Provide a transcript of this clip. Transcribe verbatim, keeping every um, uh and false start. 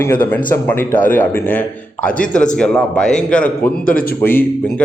அப்படிங்கிறத மென்ஷன் பண்ணிட்டாரு அப்படின்னு அஜித் ரசிகர்லாம் பயங்கர கொந்தளிச்சு போய் வெங்கட்.